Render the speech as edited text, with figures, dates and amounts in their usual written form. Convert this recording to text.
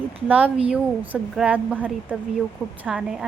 इथला व्ह्यू सगळ्यात भारी, तर व्ह्यू खूप छान आहे.